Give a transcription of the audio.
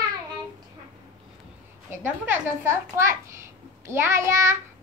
Yeah, don't forget to subscribe. Yeah.